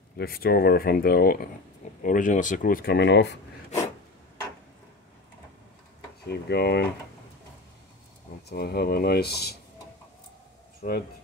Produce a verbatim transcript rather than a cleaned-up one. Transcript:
Left over from the original screw coming off. Keep going until I have a nice thread.